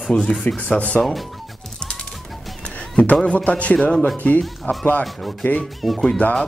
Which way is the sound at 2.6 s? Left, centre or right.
Left.